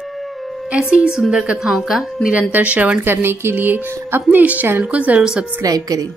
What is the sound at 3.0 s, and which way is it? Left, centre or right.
A woman's voice, right.